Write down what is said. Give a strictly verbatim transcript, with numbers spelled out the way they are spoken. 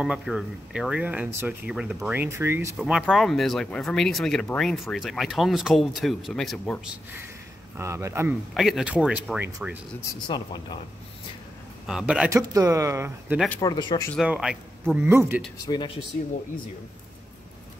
Up your area, and so it can get rid of the brain freeze. But my problem is, like, if I'm eating something to get a brain freeze, like my tongue's cold too, so it makes it worse. Uh, but I'm I get notorious brain freezes. It's it's not a fun time. Uh, but I took the the next part of the structures though. I removed it so we can actually see it a little easier.